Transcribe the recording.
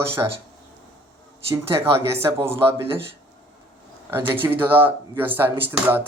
Boş ver. Şimdi TKGS bozulabilir. Önceki videoda göstermiştim zaten.